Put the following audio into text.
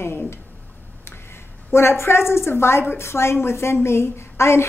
When I presence the vibrant flame within me, I